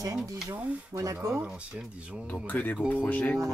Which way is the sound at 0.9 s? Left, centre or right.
Right.